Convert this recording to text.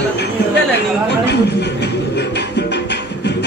இல்ல, நீங்க.